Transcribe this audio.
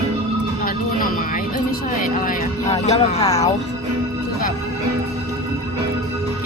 ดูหน่อไม้ เอ้ยไม่ใช่อะไรอะ ยอดมะพร้าว คือแบบ